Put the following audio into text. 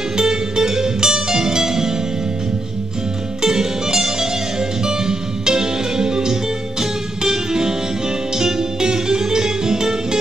(no speech)